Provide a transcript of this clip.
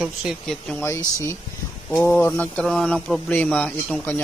Short circuit yung IC or nagkaroon na ng problema itong kanyang.